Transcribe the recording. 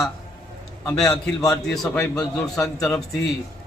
અમે અખિલ ભારતીય સફાઈ મજદૂર સંઘ તરફથી.